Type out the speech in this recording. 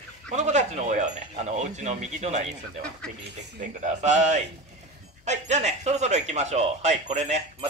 この子たちの親はね、お家の右隣に住んでます。ぜひ見てきてください。はい、じゃあね、そろそろ行きましょう。はい、これね、ま